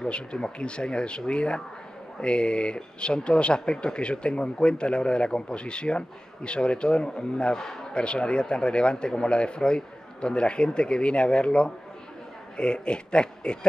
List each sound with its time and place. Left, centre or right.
0.1 s speech: left
7.5 s speech: centre
7.9 s speech: left